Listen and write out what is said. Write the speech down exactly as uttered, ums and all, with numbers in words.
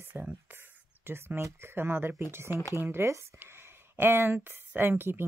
And just make another peaches and cream dress. And I'm keeping